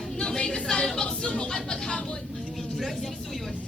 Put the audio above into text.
Na may kasamang pagsubok at paghamon. Durang sinusuyod.